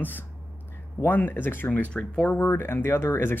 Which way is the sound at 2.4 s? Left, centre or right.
Left.